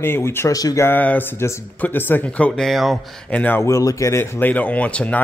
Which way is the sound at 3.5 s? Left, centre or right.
Left.